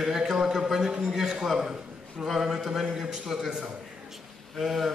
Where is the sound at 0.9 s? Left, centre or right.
Right.